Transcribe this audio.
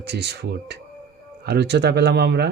25 foot. আর উচ্চতা পেলাম আমরা।